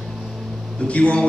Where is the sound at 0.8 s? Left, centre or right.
Left.